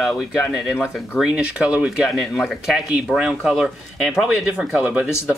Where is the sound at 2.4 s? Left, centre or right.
Centre.